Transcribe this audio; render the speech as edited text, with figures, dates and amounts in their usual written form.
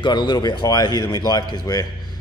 Got a little bit higher here than we'd like because we're